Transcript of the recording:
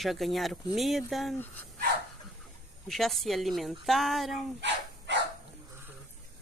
Já ganharam comida, já se alimentaram.